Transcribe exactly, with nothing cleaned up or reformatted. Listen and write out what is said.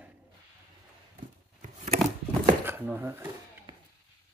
Nó ha.